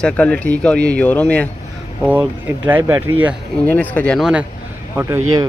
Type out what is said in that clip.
Check कर ले, ठीक है। और ये यूरो में है और एक ड्राई बैटरी है, इंजन इसका जेनुअन है और ये।